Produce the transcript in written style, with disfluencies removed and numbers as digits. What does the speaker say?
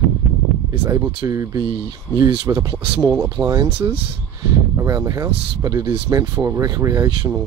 Is able to be used with small appliances around the house, but it is meant for recreational.